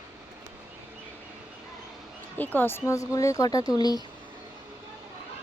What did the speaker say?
এই কসমসগুলোই কটা তুলি।